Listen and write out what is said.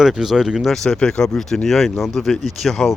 Hepinize hayırlı günler. SPK bülteni yayınlandı ve iki halka.